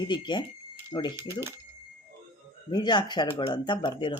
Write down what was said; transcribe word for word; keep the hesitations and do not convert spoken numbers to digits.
ಇದಕ್ಕೆ ನೋಡಿ, ಇದು ಬೀಜಾಕ್ಷರಗಳು ಅಂತ ಬರೆದಿರೋ.